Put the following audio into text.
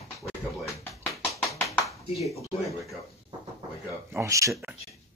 Wake up, Blade. DJ, open Blade, wake up. Wake up. Oh shit.